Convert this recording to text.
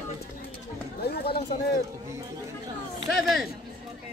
Layo ka lang sa net. 7.